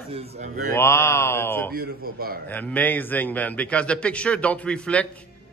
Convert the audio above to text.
I'm very proud. It's a beautiful bar. Amazing, man. Because the picture don't reflect.